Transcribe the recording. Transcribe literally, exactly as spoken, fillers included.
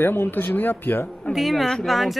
Montajını yap ya. Hemen Değil mi? Bence.